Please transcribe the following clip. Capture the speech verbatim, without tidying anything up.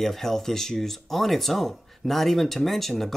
Of health issues on its own, not even to mention the